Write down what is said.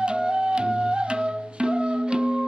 (no speech)